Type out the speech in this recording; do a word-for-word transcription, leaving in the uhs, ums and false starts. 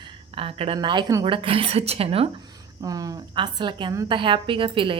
అక్కడ నాయకుని కూడా కలిసి వచ్చాను. అసలుకి ఎంత హ్యాపీగా ఫీల్.